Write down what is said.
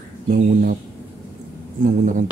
Menggunakan.